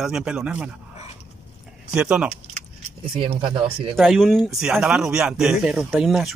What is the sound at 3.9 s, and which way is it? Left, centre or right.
Speech, centre.